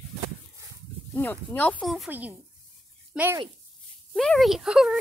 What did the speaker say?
No, no food for you. Mary. Mary, over.